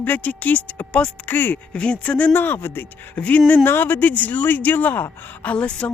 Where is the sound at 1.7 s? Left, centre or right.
Left.